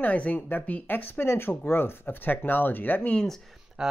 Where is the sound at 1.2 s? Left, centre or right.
Left.